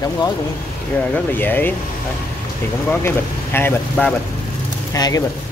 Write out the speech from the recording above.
Đóng gói cũng rất là dễ. Thì cũng có cái bịch, hai bịch, ba bịch, hai cái bịch.